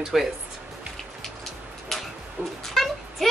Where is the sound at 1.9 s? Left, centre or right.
Centre.